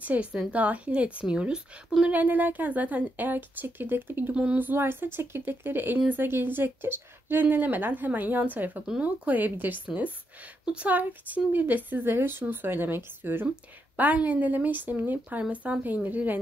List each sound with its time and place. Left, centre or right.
0.0 s speech: right
4.4 s speech: centre
4.6 s speech: right